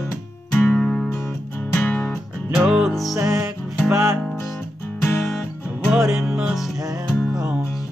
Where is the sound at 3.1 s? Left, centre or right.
Right.